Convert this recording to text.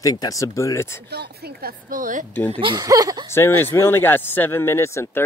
Think that's a bullet. Don't think that's a bullet. Don't think it's... So anyways, we only got 7 minutes and 30.